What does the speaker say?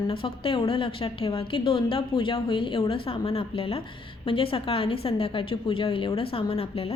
फक्त एवढं लक्षात ठेवा की दोनदा पूजा होईल एवढं सामान आपल्याला, म्हणजे सकाळ आणि संध्याकाळची पूजा होईल एवढं सामान आपल्याला.